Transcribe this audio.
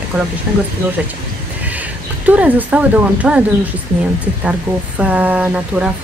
Ekologicznego stylu życia, które zostały dołączone do już istniejących targów Natura.